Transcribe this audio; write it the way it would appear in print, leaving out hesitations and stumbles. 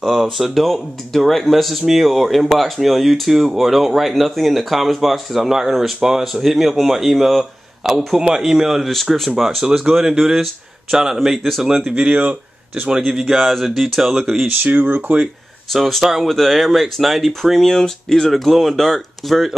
So don't direct message me or inbox me on YouTube, or don't write nothing in the comments box because I'm not going to respond. So hit me up on my email. I will put my email in the description box. So let's go ahead and do this. Try not to make this a lengthy video. Just want to give you guys a detailed look at each shoe real quick. So starting with the Air Max 90 Premiums. These are the glow in dark.